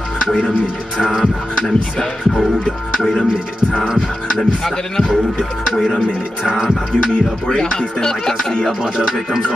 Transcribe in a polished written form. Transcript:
Wait a minute, time out. Let me stop. Hold up. Wait a minute, time out. Let me stop. Hold up. Wait a minute, time out. You need a break. Please stand like I see a bunch of victims.